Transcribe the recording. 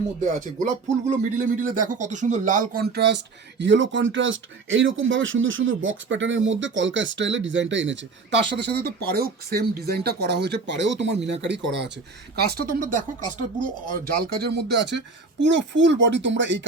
মধ্যে আছে। গোলাপ ফুলগুলো মিডিলে মিডিলে দেখো কত সুন্দর লাল contrast, yellow contrast, এইরকমভাবে সুন্দর সুন্দর বক্স প্যাটার্নের মধ্যে কলকা স্টাইলে ডিজাইনটা এনেছে। তার সাথে সাথে তো পাড়েও সেম ডিজাইনটা করা হয়েছে, পাড়েও তোমার মিনাকারি করা আছে। কাজটা তোমরা দেখো, কাজটা পুরো জাল কাজের মধ্যে আছে, পুরো ফুল বডি তোমরা এই।